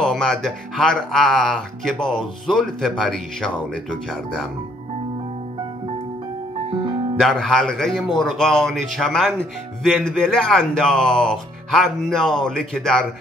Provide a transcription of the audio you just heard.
آمد هر عهد که با زلف پریشان تو کردم. در حلقه مرغان چمن ولوله انداخت هر ناله که در.